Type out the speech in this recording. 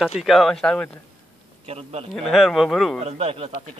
تعطيك مش تعاود. رد بالك. نهار مبروك. رد بالك لا تعطيك.